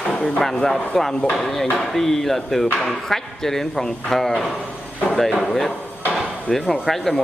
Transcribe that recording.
Tôi bàn giao toàn bộ cho nhà anh Ti là từ phòng khách cho đến phòng thờ đầy đủ hết. Dưới phòng khách là một.